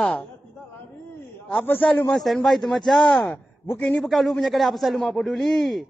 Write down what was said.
Apa pasal lu mau standby tu macam? Bukan, ini bukan lu punya kedai, apa pasal lu mau peduli?